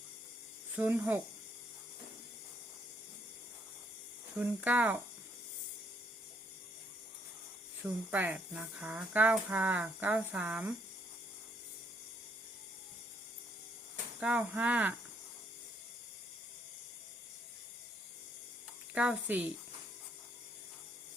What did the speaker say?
06 09 08นะคะ9ค่ะ93 95 94